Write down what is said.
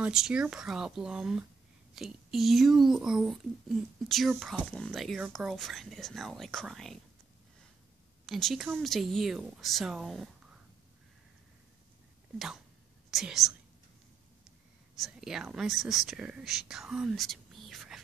It's your problem that it's your problem that your girlfriend is now, like, crying. And she comes to you, so don't. Seriously. So, yeah, my sister, she comes to me for everything.